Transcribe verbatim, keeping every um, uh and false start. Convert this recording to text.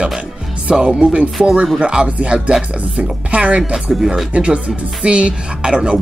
So moving forward, we're gonna obviously have Dex as a single parent. That's gonna be very interesting to see. I don't know.